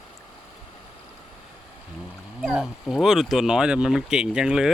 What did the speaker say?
โอ้โห ดูตัวน้อยแต่มันเก่งจังเลย